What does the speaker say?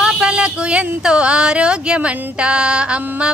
పాపలకు ఎంతో ఆరోగ్యమంట అమ్మ.